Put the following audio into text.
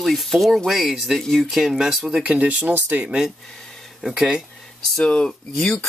Four ways that you can mess with a conditional statement. Okay, so you